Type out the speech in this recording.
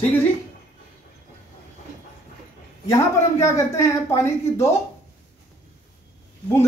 ठीक है जी। यहां पर हम क्या करते हैं, पानी की दो बूंदें।